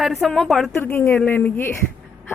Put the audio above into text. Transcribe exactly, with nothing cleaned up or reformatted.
வருஷமாக படுத்திருக்கீங்க இல்லை இன்னைக்கு.